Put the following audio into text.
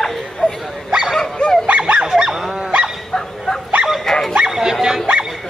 Un paso más.